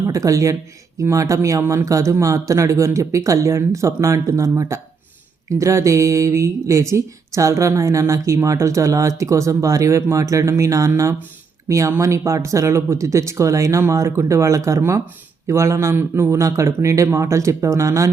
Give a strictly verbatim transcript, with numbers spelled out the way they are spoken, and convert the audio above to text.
అనమాట కళ్యాణ్. ఈ మాట మీ అమ్మని కాదు మా అత్తను అడుగు అని చెప్పి కళ్యాణ్ స్వప్న అంటుందన్నమాట. ఇందిరాదేవి లేచి, చాలరా నాయన, నాకు ఈ మాటలు చాలా. ఆస్తి కోసం భార్య వైపు మాట్లాడిన మీ నాన్న మీ అమ్మ నీ పాఠశాలలో బుద్ధి తెచ్చుకోవాలి, అయినా మారుకుంటే వాళ్ళ కర్మ. ఇవాళ నువ్వు నా కడుపు నిండే మాటలు చెప్పావు నాన్న.